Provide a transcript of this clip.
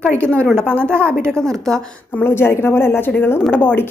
കഴിക്കുന്നവരുണ്ട്. അപ്പോൾ അങ്ങനത്തെ ഹാബിറ്റൊക്കെ നിർത്തുക. നമ്മൾ വിചാരിക്കുന്ന പോലെ എല്ലാ ചെടികളും നമ്മുടെ ബോഡിക്ക്